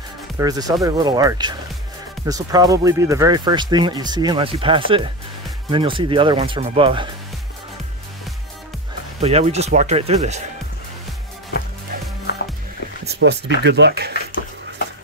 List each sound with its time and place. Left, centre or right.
0.4 s speech: centre
9.2 s speech: right
13.0 s a sound: right
13.6 s speech: right